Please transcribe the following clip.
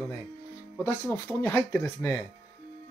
ね、私の布団に入ってですね。